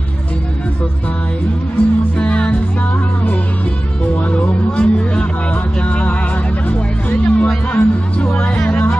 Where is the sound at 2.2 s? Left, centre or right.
Left.